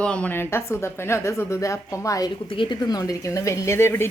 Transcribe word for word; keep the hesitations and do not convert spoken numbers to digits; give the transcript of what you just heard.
അമ്മണേട്ടാ സുതപ്പനും അതേ സുധ അപ്പം വായിൽ കുത്തിക്കേറ്റി തിന്നുകൊണ്ടിരിക്കുന്നത്. വലിയത് എവിടെ?